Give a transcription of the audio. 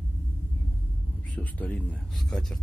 Все старинное. Скатерть.